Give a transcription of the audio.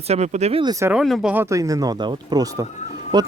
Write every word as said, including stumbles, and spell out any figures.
Це ми подивилися, реально багато і не треба. От просто. От.